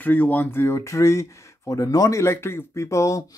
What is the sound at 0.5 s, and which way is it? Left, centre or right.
Speech, left.